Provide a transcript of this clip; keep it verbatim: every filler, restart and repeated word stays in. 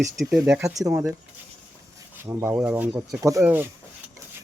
বৃষ্টিতে দেখাচ্ছি তোমাদের। এখন বাবুরা রং করছে। কত।